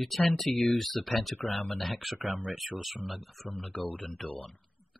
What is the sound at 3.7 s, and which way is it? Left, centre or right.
Speech, left.